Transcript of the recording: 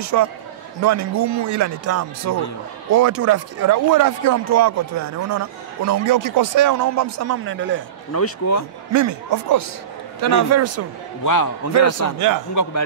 Ndoa ni ngumu ila ni tamu. So wewe tu rafiki, uwe rafiki wa mtu wako tu yani, unaona, unaongea, ukikosea unaomba msamaha, mnaendelea. Unawish kuoa? Mimi of course. Tena very soon. Wow, hongera Very soon, sana. yeah. Mungu akubariki.